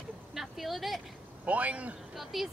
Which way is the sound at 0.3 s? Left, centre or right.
Centre.